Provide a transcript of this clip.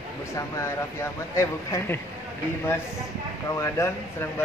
Bersama Raffi Ahmad, bukan, Dimas Ramadan, senang.